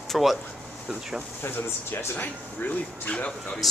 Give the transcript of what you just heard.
For what? For the show. Depends on the suggestion. Did I really do that without even?